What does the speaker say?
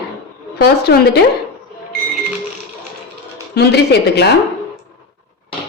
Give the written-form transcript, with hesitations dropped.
First வந்துட்டு முந்திரி சேர்த்துக்கலாம்.